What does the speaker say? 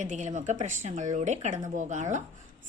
എന്തെങ്കിലുമൊക്കെ പ്രശ്നങ്ങളിലൂടെ കടന്നു പോകാനുള്ള.